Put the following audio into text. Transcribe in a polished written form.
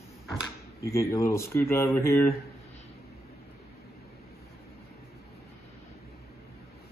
You get your little screwdriver here.